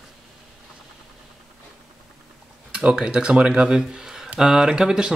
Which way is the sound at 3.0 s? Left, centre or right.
Right.